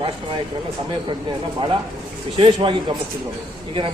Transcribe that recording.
ರಾಷ್ಟ್ರ ನಾಯಕರೆಲ್ಲ ಸಮಯ ಪ್ರಜ್ಞೆಯನ್ನು ಬಹಳ ವಿಶೇಷವಾಗಿ ಗಮನಿಸ್ತಿದ್ರು. ಈಗ.